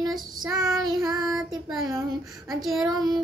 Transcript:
الصالحات فلهم أجر.